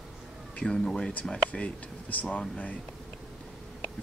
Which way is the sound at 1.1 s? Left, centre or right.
Left.